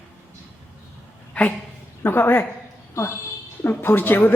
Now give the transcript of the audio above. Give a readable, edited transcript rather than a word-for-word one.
ဟဲ နီၢ်ကီၢ် ဖီတစဲးဖိသ